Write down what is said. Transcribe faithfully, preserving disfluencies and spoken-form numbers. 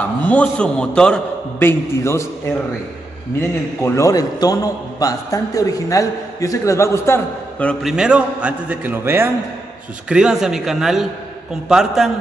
Famoso motor veintidós R. Miren el color, el tono, bastante original. Yo sé que les va a gustar, pero primero, antes de que lo vean, suscríbanse a mi canal, compartan.